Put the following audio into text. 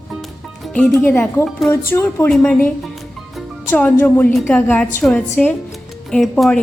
এইদিকে দেখো প্রচুর পরিমাণে চন্দ্রমল্লিকা গাছ রয়েছে। এরপর।